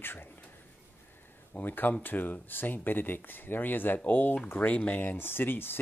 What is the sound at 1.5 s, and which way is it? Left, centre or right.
Speech, left.